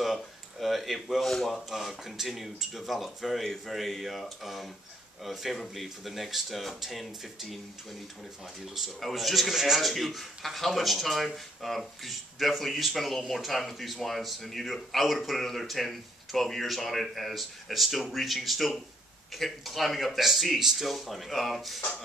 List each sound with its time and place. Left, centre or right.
0.0 s speech: centre
9.0 s speech: centre